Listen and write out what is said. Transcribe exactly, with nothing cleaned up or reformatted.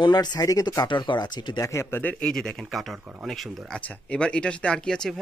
ওনার সাইডে কিন্তু কাটার করা আছে, একটু দেখাই আপনাদের। এই যে দেখেন কাটার করা, অনেক সুন্দর। আচ্ছা, এবার এটার সাথে আর কি আছে?